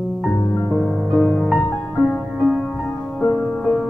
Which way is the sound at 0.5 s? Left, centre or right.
Centre.